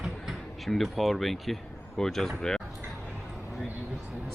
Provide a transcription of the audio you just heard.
Şimdi powerbank'i koyacağız buraya.